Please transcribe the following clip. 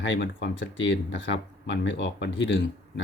ให้มันความชัดเจนนะครับ มันไม่ออกวันที่1นะ